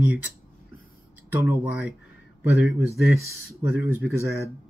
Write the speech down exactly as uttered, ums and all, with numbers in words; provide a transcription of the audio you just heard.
Mute. Don't know why. Whether it was this, whether it was because I had